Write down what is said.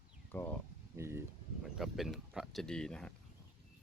ก็มีเหมือนกับเป็นพระเจดีย์นะฮะ